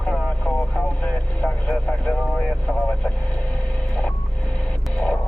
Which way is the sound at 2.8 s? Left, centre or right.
Left.